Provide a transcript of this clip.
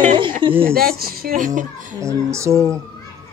Yes. That's true. You know, and so.